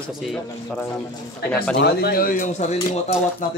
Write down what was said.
Kasi parang pinapaningot. Mahalin niyo yung sariling watawat natin.